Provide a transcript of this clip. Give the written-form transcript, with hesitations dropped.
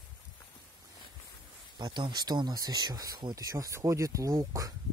Потом что у нас еще всходит? Еще всходит лук.